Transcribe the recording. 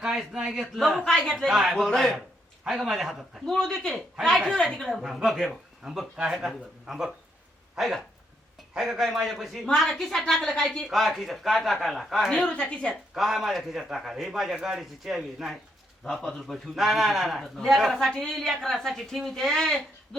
काहीच नाही घेतलं. बघू काय घेतलंय. काय बघ, काय आहे का माझ्या हातात काय? बोलू दे की. काय ठेवलं तिकडं? हा, बघ हे बघ, हा, बघ काय आहे का? हा, बघ आहे का? आहे का काय माझ्यापाशी? माग खिशात टाकलं काय की? काय खिशात काय टाकायला काय आहे? नेहरूच्या खिशात. काय माझ्या खिशात टाकायला? ही माझ्या गाडीची चावी नाही. 10-5 रुपये ठेवून. नाही, नाही, नाही, नाही. लेकरासाठी, लेकरासाठी ठेवी ते.